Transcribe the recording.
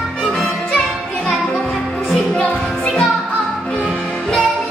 쬐끄만 거 갖고 신경 쓸 거 없고.